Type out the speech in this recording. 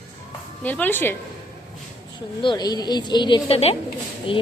Nail পলিশের সুন্দর। এই এই এই রেটটা দেখ, এই।